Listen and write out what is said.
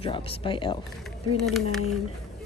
Drops by e.l.f. $3.99.